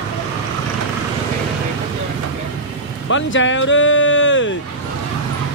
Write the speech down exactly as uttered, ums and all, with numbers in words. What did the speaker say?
Bánh xèo đi.